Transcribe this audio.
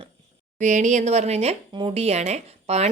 വേണി എന്ന് പറഞ്ഞു കഴിഞ്ഞാൽ മുടിയാണ്. പാണി.